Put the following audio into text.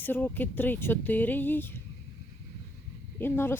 Роки 3-4 їй. І на